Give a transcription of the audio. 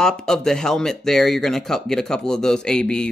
Top of the helmet there, you're going to get a couple of those ABs.